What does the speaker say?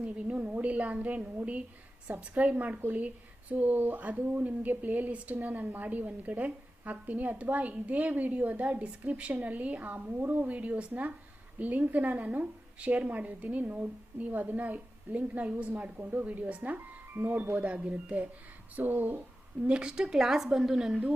ನೀವು ಇನ್ನೂ ನೋಡಿಲ್ಲ ಅಂದರೆ ನೋಡಿ, ಸಬ್ಸ್ಕ್ರೈಬ್ ಮಾಡ್ಕೊಳ್ಳಿ. ಸೊ ಅದು ನಿಮಗೆ ಪ್ಲೇ ಲಿಸ್ಟನ್ನು ನಾನು ಮಾಡಿ ಒಂದು ಕಡೆ ಹಾಕ್ತೀನಿ, ಅಥವಾ ಇದೇ ವಿಡಿಯೋದ ಡಿಸ್ಕ್ರಿಪ್ಷನಲ್ಲಿ ಆ ಮೂರು ವೀಡಿಯೋಸ್ನ ಲಿಂಕ್ನ ನಾನು ಶೇರ್ ಮಾಡಿರ್ತೀನಿ. ನೀವು ಅದನ್ನು ಲಿಂಕ್ನ ಯೂಸ್ ಮಾಡಿಕೊಂಡು ವೀಡಿಯೋಸ್ನ ನೋಡ್ಬೋದಾಗಿರುತ್ತೆ. So next class ಬಂದು ನಂದು.